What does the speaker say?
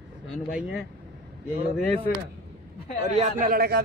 सोनू भाई हैं, ये योगेश और ये अपना लड़का।